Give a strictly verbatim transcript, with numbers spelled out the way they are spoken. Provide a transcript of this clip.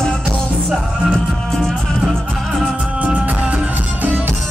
Gozar.